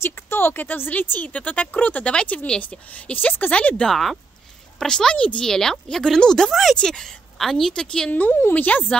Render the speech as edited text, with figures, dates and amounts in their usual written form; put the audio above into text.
ТикТок, это взлетит, это так круто, давайте вместе. И все сказали да. Прошла неделя, я говорю, ну давайте. Они такие, ну, я за.